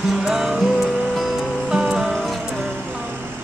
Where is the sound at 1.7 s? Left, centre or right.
Centre.